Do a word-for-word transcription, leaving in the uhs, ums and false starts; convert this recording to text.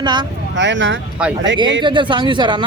ఆయన. హాయ్. అదే game changer song చూసారా అన్న?